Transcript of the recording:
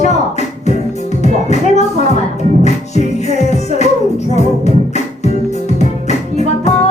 Walk 세 번 걸어가요. She has such control. Pivot.